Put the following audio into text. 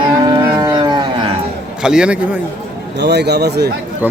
খালিয়া নাকি ভাই? না ভাই, গাব আছে।